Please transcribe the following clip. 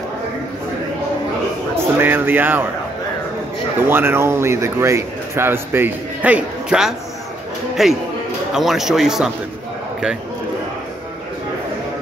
It's the man of the hour. The one and only, the great Travis Beatty. Hey, Trav. Hey, I want to show you something, okay?